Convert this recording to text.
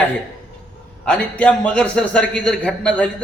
आहेत आणि त्या मगरसरसारखी जर घटना झाली तर.